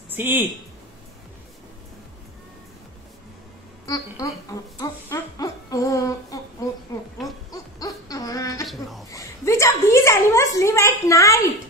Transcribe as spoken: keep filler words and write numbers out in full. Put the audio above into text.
C. Which of these animals live at night?